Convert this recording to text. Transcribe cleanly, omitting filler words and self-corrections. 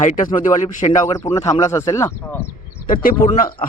Hiatus नदीवाली शेंडा वगैरे पूर्ण थांबलाच असेल ना? तर ते पूर्ण.